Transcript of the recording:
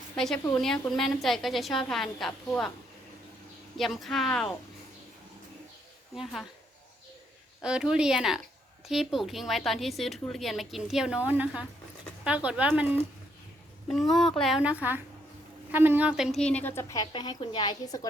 ใบชะพลูเนี่ยคุณแม่น้ำใจก็จะชอบทานกับพวก ยำข้าว เนี่ยค่ะ ทุเรียนอะที่ปลูกทิ้งไว้ตอนที่ซื้อทุเรียนมากินเที่ยวโน้นนะคะ ปรากฏว่ามัน งอกแล้วนะคะ ถ้ามันงอกเต็มที่เนี่ยก็จะแพ็คไปให้คุณยายที่สกล